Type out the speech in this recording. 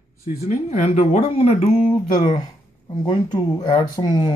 Seasoning, and what I'm going to do, I'm going to add some